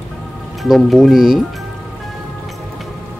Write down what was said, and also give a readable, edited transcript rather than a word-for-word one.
넌 뭐니?